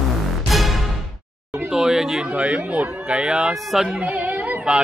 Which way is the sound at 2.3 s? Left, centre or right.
Right.